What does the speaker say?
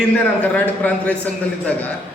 ಹಿಂದೆ ನಾನು ಕರ್ನಾಟಕ ಪ್ರಾಂತ ರೈತ ಸಂಘದಲ್ಲಿದ್ದಾಗ.